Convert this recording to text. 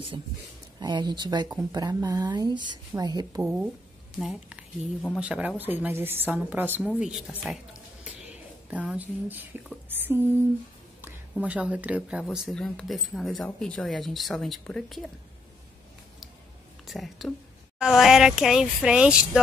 Aí a gente vai comprar mais, vai repor, né? Aí eu vou mostrar pra vocês, mas esse só no próximo vídeo, tá certo? Então, a gente ficou assim. Vou mostrar o letreiro pra vocês, pra poder finalizar o vídeo. Olha, a gente só vende por aqui, ó. Certo? Galera, aqui é em frente do